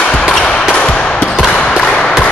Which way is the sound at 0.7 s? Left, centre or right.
Left.